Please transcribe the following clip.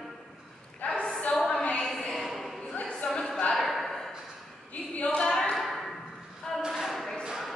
That was so amazing. You look so much better. Do you feel better? I don't think so.